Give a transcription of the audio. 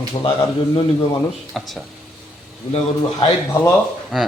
মাংস লাগার জন্য নিবে মানুষ। আচ্ছা। এগুলো গরুর হাইট ভালো। হ্যাঁ।